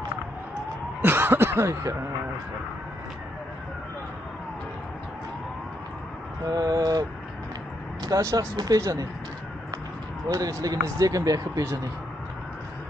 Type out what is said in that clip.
دا شخص خو پېژنې؟ ودرېږه چې لږ نږدې کړم، بیا ښه پېژنې.